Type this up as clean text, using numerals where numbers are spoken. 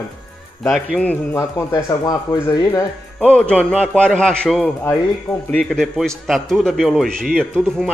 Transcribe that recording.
Daqui acontece alguma coisa aí, né? Ô, Johnny, meu aquário rachou. Aí complica, depois tá tudo a biologia, tudo.